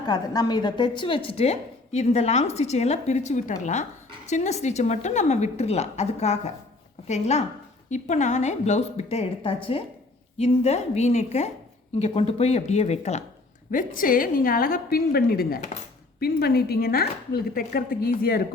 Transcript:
இருக்காது. நம்ம இதை தைச்சி வச்சுட்டு இந்த லாங் ஸ்டிச்சையெல்லாம் பிரித்து விட்டுறலாம். சின்ன ஸ்டிச்சை மட்டும் நம்ம விட்டுடலாம் அதுக்காக. ஓகேங்களா? இப்போ நானே ப்ளவுஸ் பிட்டை எடுத்தாச்சு. இந்த வீநெக்கை இங்கே கொண்டு போய் அப்படியே வைக்கலாம். வச்சு நீங்கள் அழகாக பின் பண்ணிவிடுங்க. பின் பண்ணிட்டீங்கன்னா உங்களுக்கு தைக்கிறதுக்கு ஈஸியாக இருக்கும்.